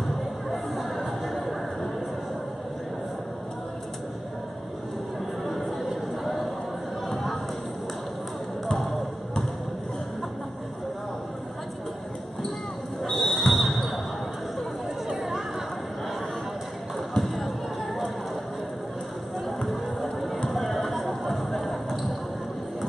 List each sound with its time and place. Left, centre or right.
0.5 s chatter: centre
5.4 s chatter: centre
6.2 s a sound: centre
13.2 s basketball bounce: centre
15.0 s chatter: centre
17.1 s basketball bounce: centre
19.4 s music: centre
20.5 s a sound: centre